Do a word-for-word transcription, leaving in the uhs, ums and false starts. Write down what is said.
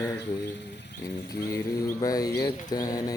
நின் கிருபை எத்தனை.